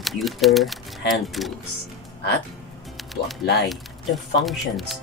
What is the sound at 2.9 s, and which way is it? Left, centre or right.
Speech, centre.